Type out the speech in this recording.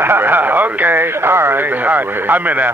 Okay, all right. I meant.